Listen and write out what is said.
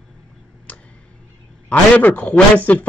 I have requested